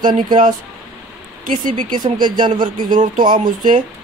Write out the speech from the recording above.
Cross, किसी भी किस्म के जानवर की ज़रूरत हो आप मुझसे।